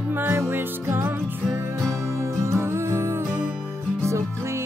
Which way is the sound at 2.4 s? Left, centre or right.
Right.